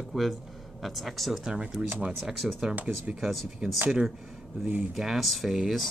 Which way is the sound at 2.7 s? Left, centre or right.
Right.